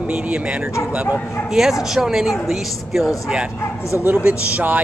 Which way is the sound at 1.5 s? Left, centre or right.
Centre.